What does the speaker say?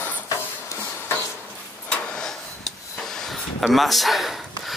And Matt's